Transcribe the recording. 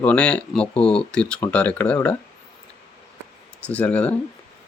లోనే మొక్కు తీర్చుకుంటారు ఇక్కడ కూడా. చూశారు కదా.